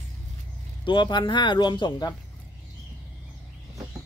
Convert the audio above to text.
ตัว1,500รวมส่งครับ